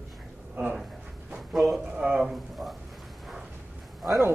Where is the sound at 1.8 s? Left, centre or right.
Right.